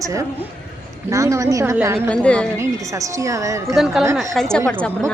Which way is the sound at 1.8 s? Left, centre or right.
Right.